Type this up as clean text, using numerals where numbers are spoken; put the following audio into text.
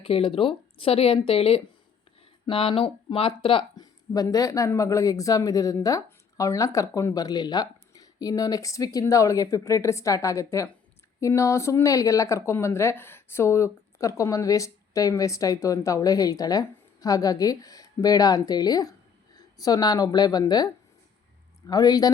ಕೇಳಿದ್ರು. ಸರಿ ಅಂತೇಳಿ ನಾನು ಮಾತ್ರ ಬಂದೆ. ನನ್ನ ಮಗಳಿಗೆ ಎಕ್ಸಾಮ್ ಇರೋದ್ರಿಂದ ಅವಳನ್ನ ಕರ್ಕೊಂಡು ಬರಲಿಲ್ಲ. ಇನ್ನು ನೆಕ್ಸ್ಟ್ ವೀಕಿಂದ ಅವಳಿಗೆ ಪ್ರಿಪ್ರೇಟ್ರಿ ಸ್ಟಾರ್ಟ್ ಆಗುತ್ತೆ. ಇನ್ನು ಸುಮ್ಮನೆ ಇಲ್ಲಿಗೆಲ್ಲ ಕರ್ಕೊಂಬಂದರೆ, ಸೊ ಕರ್ಕೊಂಬಂದು ಟೈಮ್ ವೇಸ್ಟ್ ಆಯಿತು ಅಂತ ಅವಳೇ ಹೇಳ್ತಾಳೆ. ಹಾಗಾಗಿ ಬೇಡ ಅಂತೇಳಿ ಸೊ ನಾನು ಒಬ್ಬಳೇ ಬಂದೆ. ಅವಳು ಇಲ್ದೇ.